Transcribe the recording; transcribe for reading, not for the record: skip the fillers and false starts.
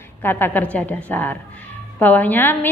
kata kerja dasar. Bawahnya.